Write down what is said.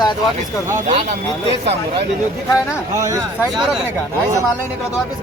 तो वापिस कर दो. जा ना, मी तेच सांगू राहिलो. ये जो दिखा है ना, साइड में रखने का, नहीं से माल नहीं निकला तो वापिस.